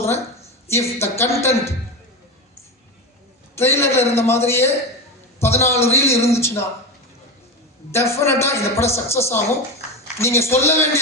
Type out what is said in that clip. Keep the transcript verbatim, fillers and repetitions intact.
If the content ட்ரெய்லரில் இருந்த மாதிரியே பதினாலு ரீல் இருந்துச்சுன்னா டெஃபினட்டாக இந்த படம் சக்ஸஸ் ஆகும். நீங்கள் சொல்ல வேண்டிய.